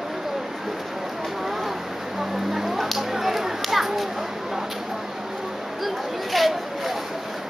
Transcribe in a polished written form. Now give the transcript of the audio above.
눈 감는 사람이 지는 거야.